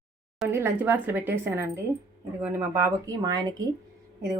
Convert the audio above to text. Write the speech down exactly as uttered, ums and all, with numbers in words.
Lunch బాక్స్లు పెట్టేశానండి. ఇదిగోండి మా బాబుకి, మా ఆయనకి. ఇది.